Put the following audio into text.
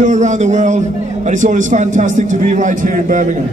Around the world, and it's always fantastic to be right here in Birmingham.